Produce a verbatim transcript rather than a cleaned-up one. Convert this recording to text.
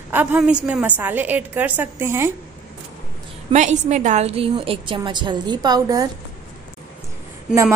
अब हम इसमें मसाले ऐड कर सकते हैं। मैं इसमें डाल रही हूँ एक चम्मच हल्दी पाउडर, नमक।